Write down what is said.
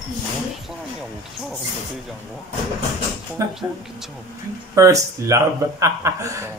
뭐 첫사랑이야. 어떻게 알아, 근데 그 얘기한 거야? 소름 끼쳐. First love.